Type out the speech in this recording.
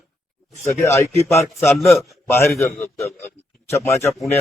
सगळे IT park चाललं बाहेर जर तुमच्या माझ्या पुण्यात.